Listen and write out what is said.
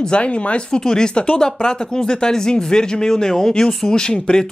Design mais futurista, toda prata com os detalhes em verde meio neon e o swoosh em preto.